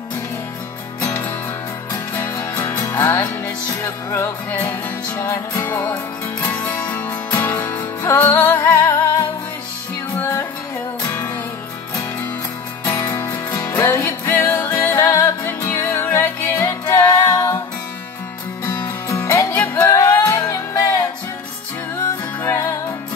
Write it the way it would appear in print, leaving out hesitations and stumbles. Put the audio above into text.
Me. I miss your broken china voice. Oh, how I wish you were here with me. Well, you build it up and you wreck it down, and you burn your mansions to the ground.